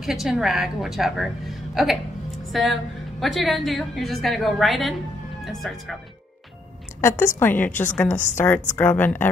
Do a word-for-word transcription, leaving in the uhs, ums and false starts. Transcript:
Kitchen rag, whichever. Okay, so what you're gonna do, you're just gonna go right in and start scrubbing. At this point, you're just gonna start scrubbing.